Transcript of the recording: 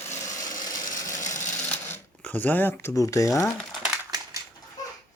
Kaza yaptı burada ya.